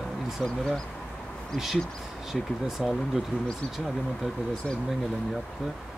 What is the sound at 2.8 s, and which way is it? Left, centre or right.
Speech, centre.